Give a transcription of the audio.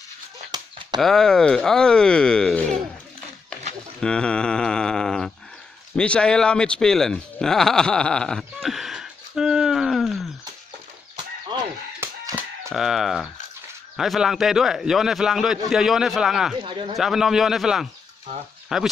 เออ เออ Michaela mitspielen. ให้ฝรั่งเตะด้วย โยนให้ฝรั่งด้วย เดี๋ยวโยนให้ฝรั่งอ่ะ จาพนมโยนให้ฝรั่ง ให้ผู้